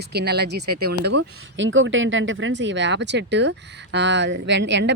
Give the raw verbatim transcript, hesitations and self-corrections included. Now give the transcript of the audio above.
Skin allergies అయితే ఉండవు. ఇంకొకటి ఏంటంటే ఫ్రెండ్స్, ఈ వేప చెట్టు ఎండ.